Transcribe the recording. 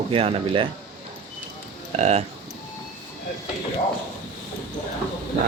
Gärna bile.